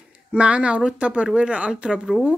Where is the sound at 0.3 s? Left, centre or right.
Right.